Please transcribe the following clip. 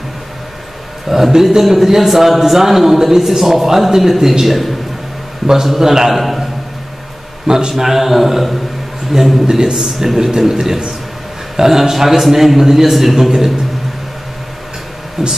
Brittle materials are designed on the basis of ultimate tensile، مباشرة العالي، ما فيش معاه Young modulus لل brittle materials، يعني ما فيش حاجة اسمها Young modulus لل concrete.